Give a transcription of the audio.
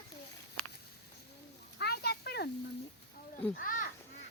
આ ક્યાંક પડ્યો ને મમ્મી.